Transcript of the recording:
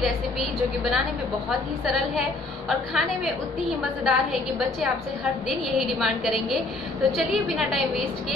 Recipe जो कि बनाने में बहुत ही सरल है और खाने में उतनी ही मज़ेदार है कि बच्चे आपसे हर दिन यही डिमांड करेंगे। तो चलिए बिना टाइम वेस्ट किए।